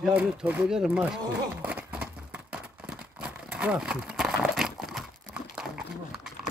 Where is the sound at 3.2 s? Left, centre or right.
Centre.